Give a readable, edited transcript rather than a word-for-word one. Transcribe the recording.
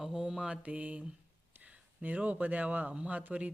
अहो माते, निरोप द्यावा आम्हा त्वरित.